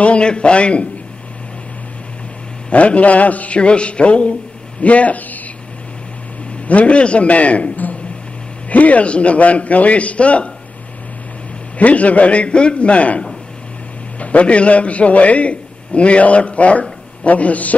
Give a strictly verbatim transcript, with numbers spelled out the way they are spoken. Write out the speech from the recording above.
Only find. At last she was told, yes, there is a man. He is an evangelista. He's a very good man, but he lives away in the other part of the city.